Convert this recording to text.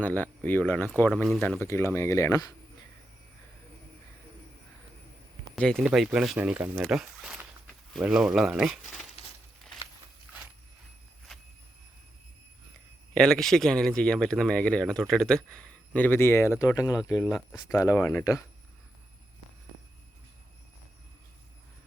നല്ല വ്യൂകളാണ്. കോടമഞ്ഞും തണുപ്പൊക്കെയുള്ള മേഖലയാണ്. പഞ്ചായത്തിന്റെ പൈപ്പ് കണക്ഷനാണ് ഈ കാണുന്നത് കേട്ടോ. വെള്ളമുള്ളതാണ്. ഏലകൃഷിയൊക്കെ ആണെങ്കിലും ചെയ്യാൻ പറ്റുന്ന മേഖലയാണ്. തൊട്ടടുത്ത് നിരവധി ഏലത്തോട്ടങ്ങളൊക്കെയുള്ള സ്ഥലമാണ് കേട്ടോ.